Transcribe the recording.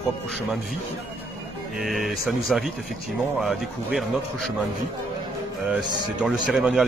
Propre chemin de vie. Et ça nous invite effectivement à découvrir notre chemin de vie. C'est dans le cérémonial.